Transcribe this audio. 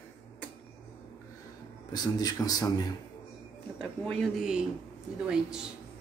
Precisando descansar mesmo. Já tá com um olhinho de doente.